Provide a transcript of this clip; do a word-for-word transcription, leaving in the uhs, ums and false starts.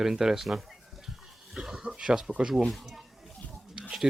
Интересно. Сейчас покажу вам.